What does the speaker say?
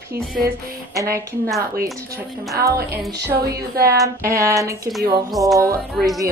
Pieces, and I cannot wait to check them out and show you them and give you a whole review.